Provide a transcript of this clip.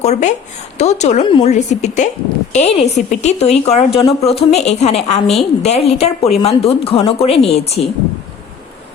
করবে। তো চলুন মূল রেসিপিতে। এই রেসিপিটি তৈরি করার জন্য প্রথমে এখানে আমি 1.5 লিটার পরিমাণ দুধ ঘন করে নিয়েছি।